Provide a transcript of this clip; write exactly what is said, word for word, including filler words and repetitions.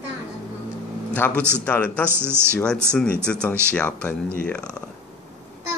大人吗？他不吃大人，他是喜欢吃你这种小朋友。